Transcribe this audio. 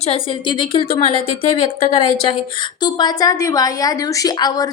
असेल ती देखील तुम्हाला तिथे व्यक्त करायची आहे. तुपाचा दिवा या दिवशी.